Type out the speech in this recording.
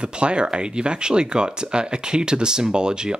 The player aid, you've actually got a key to the symbology.